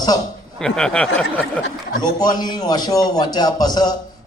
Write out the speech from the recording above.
લોકોની ઓશો વાંચ્યા પસ.